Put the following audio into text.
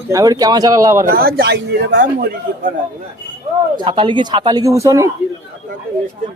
আমি বলি কেমন চালালো আবার? যাইনি রে বা, মরিছি। ছাতা লিখি, ছাতা লিখি বুঝনি।